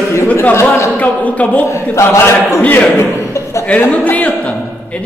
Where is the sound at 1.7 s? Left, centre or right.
Left.